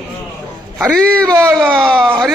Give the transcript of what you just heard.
Hari Bola Hari.